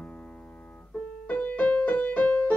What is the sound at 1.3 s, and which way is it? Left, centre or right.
Music, left.